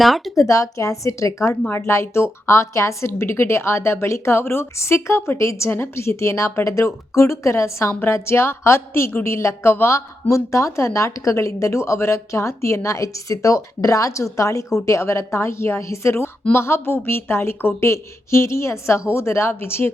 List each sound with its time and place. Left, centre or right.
0.0 s speech: centre
0.3 s a woman's voice: left